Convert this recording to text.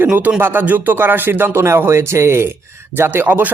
নতুন ভাতা যুক্ত করার সিদ্ধান্ত নেওয়া হয়েছে, যাতে অবসর।